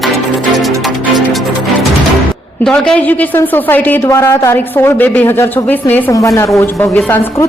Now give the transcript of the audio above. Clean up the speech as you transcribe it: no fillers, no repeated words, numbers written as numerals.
Dholka education society દ્વારા તારીખ 16/2/2026ને સોમવારના રોજ ભવ્ય સાંસ્કૃતિક.